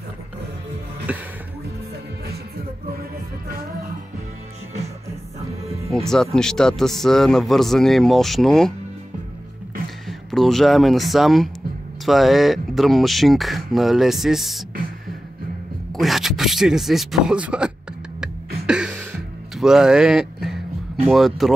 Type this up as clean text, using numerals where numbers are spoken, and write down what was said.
Отзад нещата са навързани мощно. Продължаваме насам. Това е дръм машинка на Alesis, която почти не се използва. Това е моят.